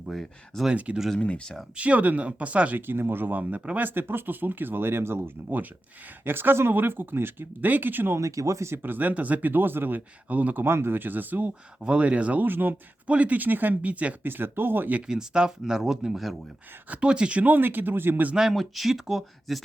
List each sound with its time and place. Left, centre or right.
0.1 s speech: centre
0.7 s speech: right
2.7 s speech: right
8.1 s speech: right
8.7 s speech: right
10.7 s speech: right
11.8 s speech: right
12.5 s speech: right
13.1 s speech: right
14.3 s speech: right
15.0 s speech: centre
16.9 s speech: right
17.4 s speech: right
18.3 s speech: centre